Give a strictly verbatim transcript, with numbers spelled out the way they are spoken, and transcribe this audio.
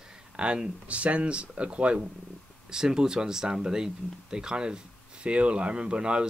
And sends are quite simple to understand, but they, they kind of feel like, I remember when I was